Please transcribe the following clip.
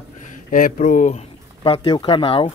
Pra ter o canal.